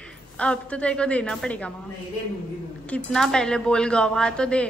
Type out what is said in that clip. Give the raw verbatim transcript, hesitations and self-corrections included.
अब तो तेरे को देना पड़ेगा माँ। नहीं रे, दूंगी दूंगी। कितना पहले बोल, गवाह तो दे।